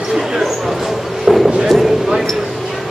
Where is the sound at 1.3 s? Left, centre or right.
Right.